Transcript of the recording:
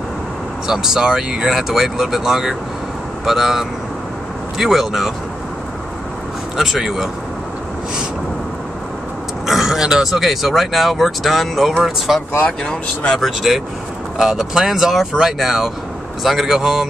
So I'm sorry, you're gonna have to wait a little bit longer. But you will know. I'm sure you will. And so right now, work's done, over, it's 5 o'clock, you know, just an average day. The plans are for right now is I'm gonna go home.